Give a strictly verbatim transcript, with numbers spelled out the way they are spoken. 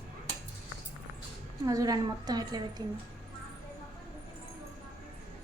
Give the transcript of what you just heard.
చూడండి మొత్తం ఎట్లా పెట్టింది.